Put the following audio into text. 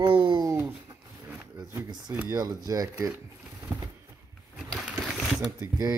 Whoa! As you can see, Yellow Jacket sent the